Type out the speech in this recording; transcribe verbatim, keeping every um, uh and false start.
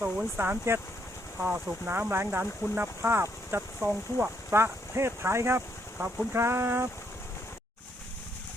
ศูนย์ สาม เจ็ด ท่อสูบน้ำแรงดันคุณภาพจัดส่งทั่วประเทศไทยครับ ขอบคุณครับ